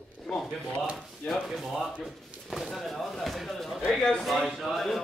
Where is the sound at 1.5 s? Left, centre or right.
Centre.